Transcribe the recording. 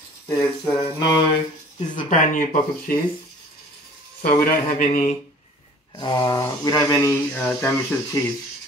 There's no, this is a brand new block of cheese, so we don't have any damage to the cheese.